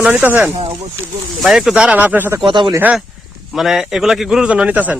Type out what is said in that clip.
নিতেছেন? ভাই একটু দাঁড়ান, আপনার সাথে কথা বলি। হ্যাঁ, মানে এগুলা কি গরুর জন্য নিতেছেন?